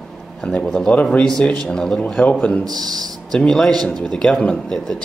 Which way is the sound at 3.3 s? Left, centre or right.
Centre.